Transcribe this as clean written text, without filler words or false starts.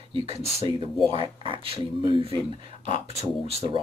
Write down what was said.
You can see the white actually moving up towards the